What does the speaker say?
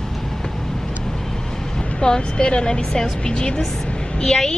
Bom, esperando ali sair os pedidos. E aí,